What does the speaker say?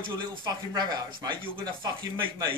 Your little fucking rabbit hutch, mate. You're gonna fucking meet me.